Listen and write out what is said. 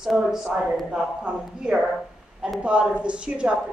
So excited about coming here and thought of this huge opportunity.